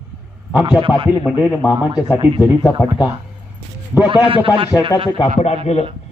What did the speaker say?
आमच्या पाटील मंडळीने मामांच्यासाठी जरीचा पटका, डोकळाचं पान, शर्टाचं कापड आणलेलं.